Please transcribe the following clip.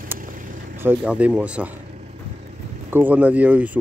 Regardez-moi ça. Coronavirus.